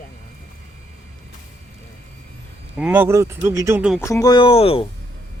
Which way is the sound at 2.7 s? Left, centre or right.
Centre.